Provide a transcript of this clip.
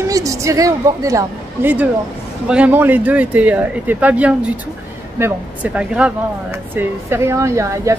Limite, je dirais au bord des larmes. Les deux, hein. Vraiment, les deux étaient pas bien du tout. Mais bon, c'est pas grave, hein. C'est rien, il y a